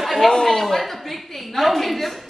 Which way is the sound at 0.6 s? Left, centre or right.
Centre.